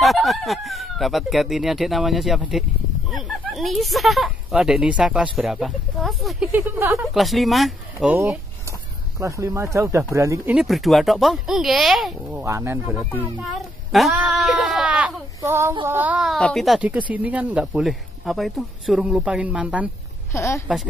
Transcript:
Dapat guide ini adik namanya siapa, Dek? Nisa. Oh, Adik Nisa kelas berapa? Kelas 5. Kelas 5? Oh. Kelas 5 aja udah berani. Ini berdua tok, po? Nggih. Oh, anen berarti. Hah? Bohong, bohong. Tapi tadi ke sini kan nggak boleh apa itu suruh ngelupain mantan. Pas.